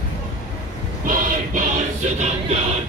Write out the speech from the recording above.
Bye bye.